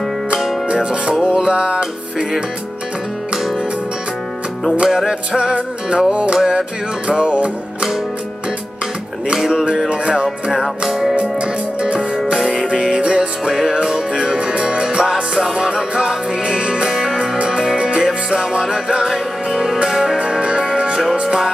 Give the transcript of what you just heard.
There's a whole lot of fear. Nowhere to turn, nowhere to go. I need a little help now. Maybe this will do. Buy someone a coffee, give someone a dime, show a smile.